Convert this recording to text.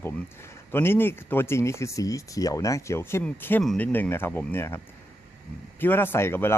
ผมตัวนี้นี่ตัวจริงนี่คือสีเขียวนะ เขียวเข้มๆนิดนึงนะครับผมเนี่ยครับ พี่ว่าถ้าใส่กับเวลา